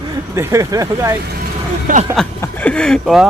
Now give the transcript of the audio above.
देख रहे हो गाइस। वाह।